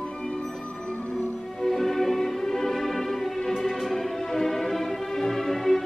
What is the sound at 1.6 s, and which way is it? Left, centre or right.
Music, centre.